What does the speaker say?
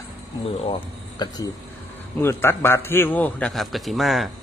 มือออกกะทิ มือตักบาตรเทโวนะครับกะทิมา